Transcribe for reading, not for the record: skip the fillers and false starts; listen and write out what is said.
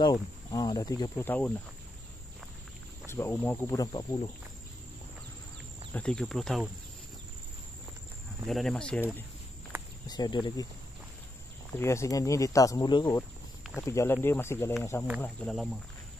Tahun. Ha, dah 30 tahun dah. Sebab umur aku pun dah 40. Dah 30 tahun. Jalan ni masih ada. Masih ada lagi. Tapi rasanya ni ditar semula kot. Tapi jalan dia masih jalan yang sama lah, jalan lama.